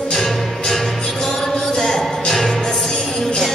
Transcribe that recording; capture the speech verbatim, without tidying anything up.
You're gonna do that. I see you.